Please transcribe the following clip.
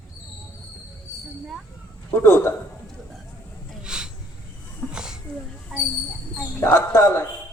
कुठं होता? आत्ता आलाय.